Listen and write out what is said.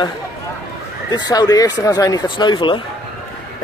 Dit zou de eerste gaan zijn die gaat sneuvelen.